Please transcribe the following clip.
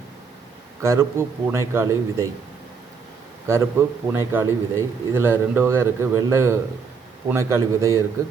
கருப்பு பூனைக்காளி விதை. கருப்பு பூனைக்காளி விதை இதில் ரெண்டு வகை இருக்குது. வெள்ளை பூனைக்காளி விதை இருக்குது.